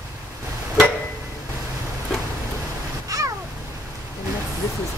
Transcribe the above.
And this is